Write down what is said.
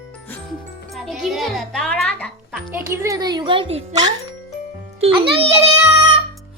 야, 김소연. 떨어졌다. 야, 김소연, 너 육아할 수 있어? 안녕히 계세요.